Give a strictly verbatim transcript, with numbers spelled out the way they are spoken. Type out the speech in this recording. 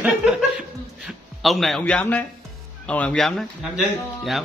Ông này ông dám đấy. Ông này ông dám đấy. Dám chứ. Dám.